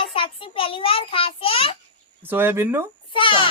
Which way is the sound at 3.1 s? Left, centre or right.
Centre.